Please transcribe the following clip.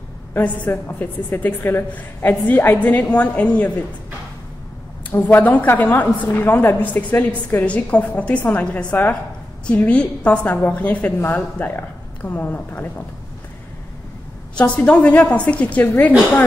Ouais, c'est ça, en fait, c'est cet extrait-là. Elle dit « I didn't want any of it ». On voit donc carrément une survivante d'abus sexuels et psychologiques confronter son agresseur, qui lui pense n'avoir rien fait de mal d'ailleurs, comme on en parlait tantôt. J'en suis donc venue à penser que Kilgrave n'est pas un